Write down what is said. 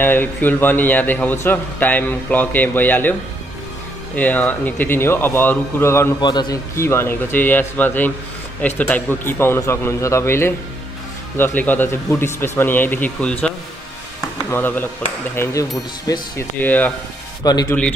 Fuel पनि यहाँ देखाउँछ, टाइम क्लक भइहाल्यो। अनि त्यति नै हो। अब अरू कुरो गर्नुपर्दा चाहिँ की भनेको चाहिँ यसमा चाहिँ यस्तो टाइपको की पाउन सक्नुहुन्छ तपाईँले, जसले गर्दा चाहिँ बुट स्पेस पनि यहीँदेखि खुल्छ। म तपाईँलाई देखाइदिन्छु बुट स्पेस। यो चाहिँ 22 लिटर।